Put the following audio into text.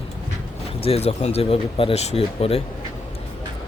যে যখন যেভাবে পারে শুয়ে পড়ে।